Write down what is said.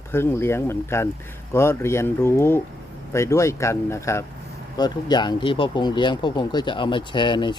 เพิ่งเลี้ยงเหมือนกัน ก็เรียนรู้ไปด้วยกันนะครับ ก็ทุกอย่างที่พ่อพงเลี้ยงพ่อพงก็จะเอามาแชร์ใน